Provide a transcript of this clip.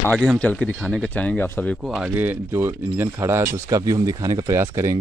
आगे हम चल के दिखाने का चाहेंगे आप सभी को, आगे जो इंजन खड़ा है तो उसका भी हम दिखाने का प्रयास करेंगे।